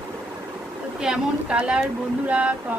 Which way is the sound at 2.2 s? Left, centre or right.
Right.